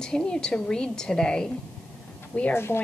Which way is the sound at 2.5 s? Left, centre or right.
Left.